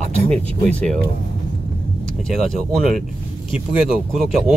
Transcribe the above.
앞장면을 찍고 있어요. 제가 저 오늘 기쁘게도 구독자.